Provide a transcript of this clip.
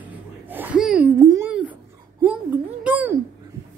Hey guys, how you doing?